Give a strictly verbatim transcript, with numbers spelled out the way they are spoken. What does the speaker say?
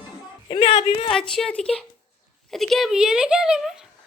Emir abimi açıyor, hadi gel. Hadi gel, bir yere gel Emir.